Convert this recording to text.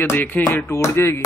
ये देखें, ये टूट जाएगी।